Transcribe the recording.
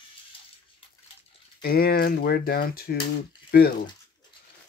And we're down to Bill.